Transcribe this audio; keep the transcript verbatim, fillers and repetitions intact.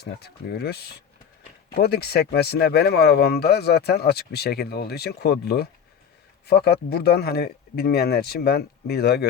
Tıklıyoruz. Coding sekmesine benim arabamda zaten açık bir şekilde olduğu için kodlu. Fakat buradan hani bilmeyenler için ben bir daha.